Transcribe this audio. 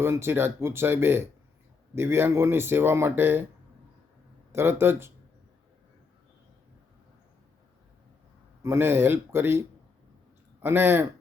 બળવંતસિંહ રાજપૂત સાહેબે દિવ્યાંગોની સેવા માટે તરત જ મને હેલ્પ કરી અને.